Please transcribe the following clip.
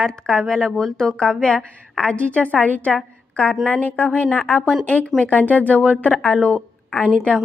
काव्याला बोलतो, काव्या, आजीच्या साडीच्या कारणाने का होईना आपण एकमेकांच्या जवळ तर आलो. आणि त्या.